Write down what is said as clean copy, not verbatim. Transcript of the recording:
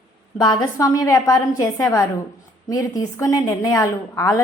భాగస్వామ్య వ్యాపారం చేసేవారు మీరు తీసుకునే నిర్ణయాలు.